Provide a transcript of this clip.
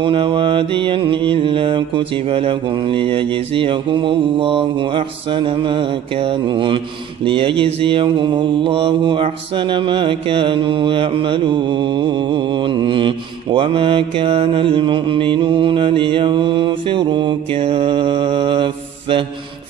واديا إلا كتب لهم ليجزيهم الله أحسن ما كانوا يعملون. وما كان المؤمنون لينفروا كافة.